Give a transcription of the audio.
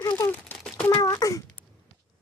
아무튼 고마워.